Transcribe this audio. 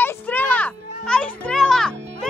A estrela! A estrela!